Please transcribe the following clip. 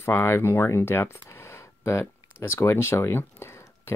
5 more in depth, but let's go ahead and show you. Okay.